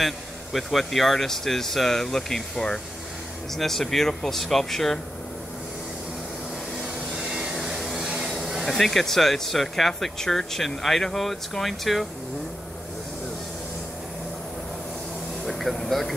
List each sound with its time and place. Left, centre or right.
0.0 s speech: centre
7.2 s a sound: centre
8.6 s speech: centre
15.4 s air conditioning: centre